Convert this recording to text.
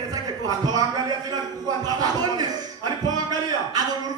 Akawaangalia vile alikuwa alipoangalia. Abona.